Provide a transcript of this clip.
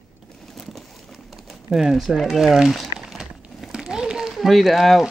Yeah, it's there, Ames. Read it out.